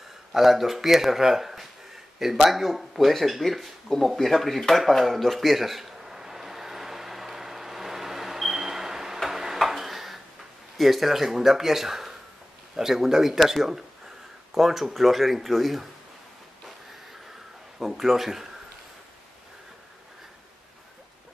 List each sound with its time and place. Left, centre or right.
0.3 s speech: centre
4.2 s a sound: centre
9.2 s tick-tock: centre
9.6 s dishes: centre
10.8 s speech: centre
17.7 s speech: centre